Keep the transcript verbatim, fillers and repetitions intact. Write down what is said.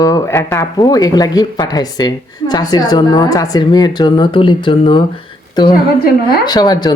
একটা আপু এগুলা গিফট পাঠাইছে চাচির জন্য, চাচির মেয়ের জন্য, তুলির জন্য, তো সবার জন্য, হ্যাঁ? সবার জন্য।